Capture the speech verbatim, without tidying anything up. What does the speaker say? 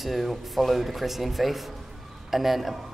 To follow the Christian faith, and then.